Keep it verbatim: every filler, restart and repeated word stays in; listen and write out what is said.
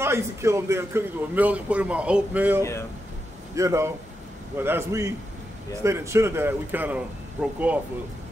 I used to kill them damn cookies with milk and put them in my oatmeal. Yeah. You know, but as we Yeah. stayed in Trinidad, we kind of broke off.